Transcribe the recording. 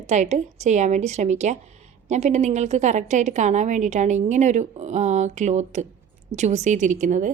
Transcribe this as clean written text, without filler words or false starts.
ആയിട്ട് ചെയ്യാൻ വേണ്ടി ശ്രമിക്കുക. ഞാൻ പിന്നെ നിങ്ങൾക്ക് കറക്റ്റായിട്ട് കാണാൻ വേണ്ടിയിട്ടാണ് ഇങ്ങനെ ഒരു ക്ലോത്ത് ചൂസ് ചെയ്തിരിക്കുന്നത്.